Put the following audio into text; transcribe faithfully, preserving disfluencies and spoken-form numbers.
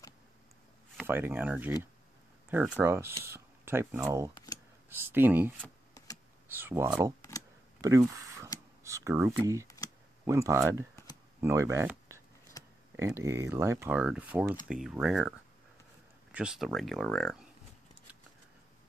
Fighting Energy, Heracross, Type Null, Steenie, Swaddle, Bidoof, Skorupi, Wimpod, Noibat, and a Liepard for the rare. Just the regular rare.